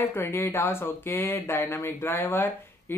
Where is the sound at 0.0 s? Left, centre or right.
Left.